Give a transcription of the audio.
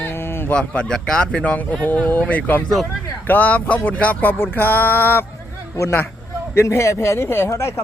ว่าบรรยากาศพี่น้อง โอ้โห มีความสุขครับ ขอบคุณครับ ขอบคุณครับคุณนะเป็นแพนี่แพเท่าได้ครับ